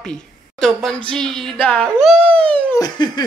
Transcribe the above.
Tô bandida!